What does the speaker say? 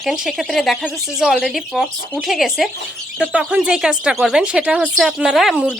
সেক্ষেত্রে দেখা যাচ্ছে যে অলরেডি পক্স উঠে গেছে। তো তখন যেই কাজটা করবেন সেটা হচ্ছে আপনারা মুরগি।